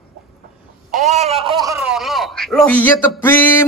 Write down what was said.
Oh, lah kok kerono. Loh. Piye te, Bim?